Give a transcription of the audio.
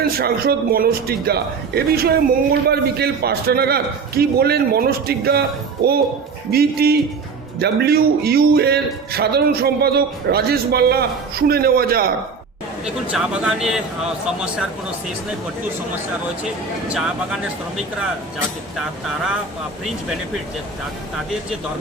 সাংসদ মনোজ টিগ্গা। এ বিষয়ে মঙ্গলবার বিকেল 5টা নাগাদ কি বলেন মনোজ টিগ্গা ও BTWU এর সাধারণ সম্পাদক রাজেশ বাল্লা, শুনে নেওয়া যাক। দেখুন, চা বাগানে সমস্যার কোনো শেষ নেই, প্রচুর সমস্যা রয়েছে। চা বাগানের শ্রমিকরা তারা ফ্রিঞ্জ বেনিফিট, তাদের যে দরকার।